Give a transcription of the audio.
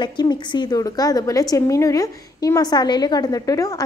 ഇളക്കി മിക്സ് ചെയ്ത് കൊടുക്കുക. അതുപോലെ ചെമ്മീനൊരു ഈ മസാലയിൽ കടന്നിട്ടൊരു